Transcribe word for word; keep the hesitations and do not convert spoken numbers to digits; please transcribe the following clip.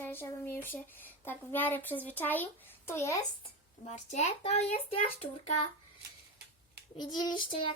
Żebym już się tak w miarę przyzwyczaił. Tu jest, zobaczcie, to jest jaszczurka. Widzieliście, jak